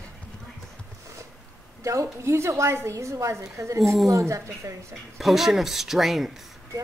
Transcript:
Don't use it wisely. Use it wisely, because it explodes after 30 seconds. Potion of strength.